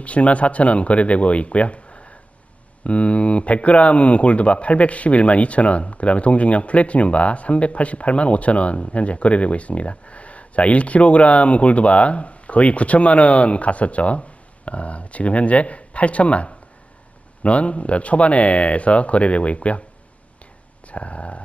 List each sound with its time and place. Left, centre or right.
0.0 s speech: left
20.8 s speech: left